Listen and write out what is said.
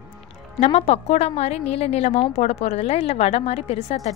நம்ம பக்கோடா மாதிரி நீள நீளமாகவும் போட போகிறதில்ல, இல்லை வடை மாதிரி பெருசாக தட்டி.